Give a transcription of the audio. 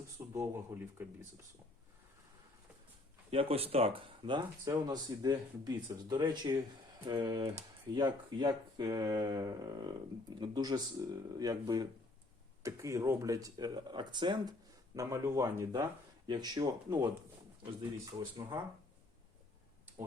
Довга голівка біцепсу. Якось так. Да? Це у нас іде біцепс. До речі, як дуже якби такий роблять акцент на малюванні, да? Якщо, ну от, ось дивіться, ось нога.